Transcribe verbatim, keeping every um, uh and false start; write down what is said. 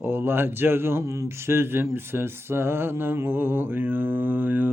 Olacağım sözüm söz sana oy.